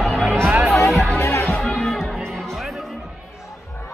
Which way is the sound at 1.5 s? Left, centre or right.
Centre.